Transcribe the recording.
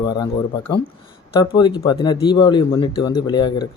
வராங்க ஒரு பக்கம். தற்போதைக்கு பார்த்தீங்கன்னா தீபாவளியை முன்னிட்டு வந்து வெளியாக இருக்கிற.